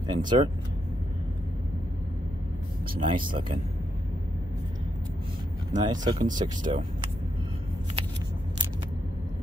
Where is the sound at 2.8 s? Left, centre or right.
Right.